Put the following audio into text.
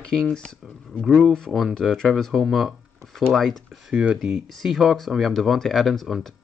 Vikings, Groove und Travis Homer Flight für die Seahawks. Und wir haben Davante Adams und